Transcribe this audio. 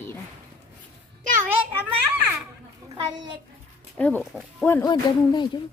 นะ เจ้าเฮ็ดอามา คอนเล็ด เออ บ่อ้วน อ้วน จะนุ่งได้อยู่